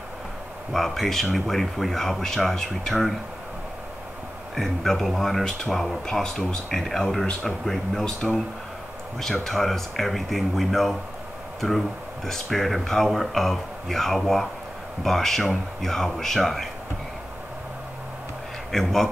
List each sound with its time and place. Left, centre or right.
0.7 s speech: centre
4.6 s speech: centre
8.0 s speech: centre
9.2 s speech: centre
12.3 s speech: centre
18.7 s speech: centre